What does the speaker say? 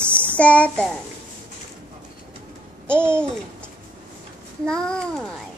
7, 8, 9.